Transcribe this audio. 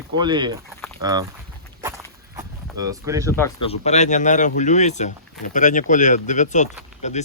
Колії, скоріше так скажу, передня не регулюється. Передня колія 950.